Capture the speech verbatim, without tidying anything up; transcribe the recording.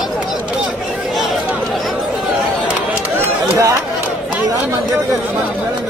అయ్యా, మన చేతికి.